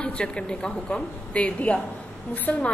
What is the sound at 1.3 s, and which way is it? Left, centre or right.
Speech, left.